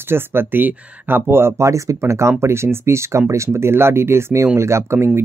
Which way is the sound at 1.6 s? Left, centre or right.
Right.